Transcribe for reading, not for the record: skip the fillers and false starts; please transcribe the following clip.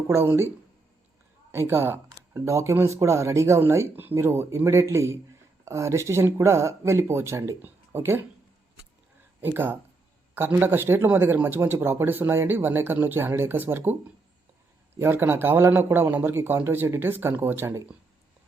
కూడా ఉంది. ఇంకా డాక్యుమెంట్స్ కూడా రెడీగా ఉన్నాయి. మీరు ఇమ్మీడియట్లీ రిజిస్ట్రేషన్ కూడా వెళ్ళిపోవచ్చండి. ఓకే, ఇంకా కర్ణాటక స్టేట్లో మా దగ్గర మంచి మంచి ప్రాపర్టీస్ ఉన్నాయండి. 1 ఎకర్ నుంచి 100 ఏకర్స్ వరకు. ఎవరికైనా కావాలన్నా కూడా మా నెంబర్కి కాంటాక్ట్ చేసి డీటెయిల్స్ కనుక్కోవచ్చండి.